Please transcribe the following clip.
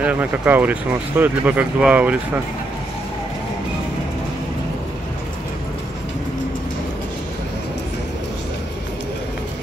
Наверное, как аурис у нас стоит, либо как два ауриса.